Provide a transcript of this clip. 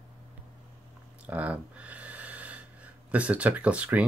This is a typical screen.